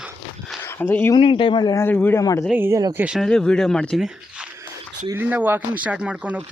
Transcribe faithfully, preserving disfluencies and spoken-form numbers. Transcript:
ಅಂದರೆ ಈವ್ನಿಂಗ್ ಟೈಮಲ್ಲಿ ಏನಾದರೂ ವೀಡಿಯೋ ಮಾಡಿದ್ರೆ ಇದೇ ಲೊಕೇಶನಲ್ಲಿ ವೀಡಿಯೋ ಮಾಡ್ತೀನಿ. ಸೊ ಇಲ್ಲಿಂದ ವಾಕಿಂಗ್ ಸ್ಟಾರ್ಟ್ ಮಾಡ್ಕೊಂಡು ಹೋಗ್ತೀನಿ.